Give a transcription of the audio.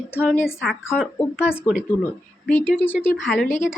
ধরনের শাক খাওয়ার অভ্যাস গড়ে তুলুন। ভিডিওটি যদি ভালো লেগে